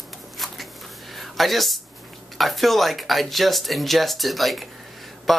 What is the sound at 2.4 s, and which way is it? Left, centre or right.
Speech, centre.